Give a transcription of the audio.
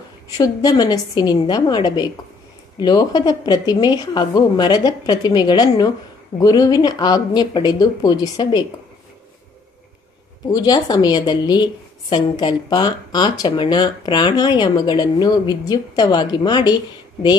ಶುದ್ಧ ಮನಸ್ಸಿನಿಂದ ಮಾಡಬೇಕು. ಲೋಹದ ಪ್ರತಿಮೆ ಹಾಗೂ ಮರದ ಪ್ರತಿಮೆಗಳನ್ನು ಗುರುವಿನ ಆಜ್ಞೆ ಪಡೆದು ಪೂಜಿಸಬೇಕು. ಪೂಜಾ ಸಮಯದಲ್ಲಿ ಸಂಕಲ್ಪ, ಆಚಮನ, ಪ್ರಾಣಾಯಾಮಗಳನ್ನು ವಿದ್ಯುಕ್ತವಾಗಿ ಮಾಡಿ.